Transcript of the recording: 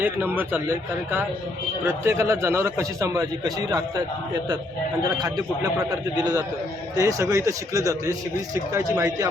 एक नंबर चाललं आहे, कारण का प्रत्येकाला जनावरं कशी सांभाळायची, कशी राखतात येतात आणि त्यांना खाद्य कुठल्या प्रकारचं दिलं जातं, ते हे सगळं इथं शिकलं जातं. हे सगळी शिकायची माहिती.